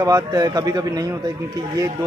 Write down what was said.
बात कभी कभी नहीं होता है, क्योंकि ये दो।